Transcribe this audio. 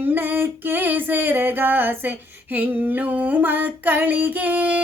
ಹೆಣ್ಣಕ್ಕೆ ಸೆರಗಾಸೆ, ಹೆಣ್ಣು ಮಕ್ಕಳಿಗೆ.